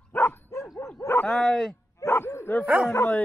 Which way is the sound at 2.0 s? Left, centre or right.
Left.